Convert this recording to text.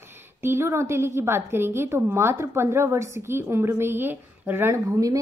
तीलू रौतेली की बात करेंगे तो मात्र 15 वर्ष की उम्र में ये रणभूमि में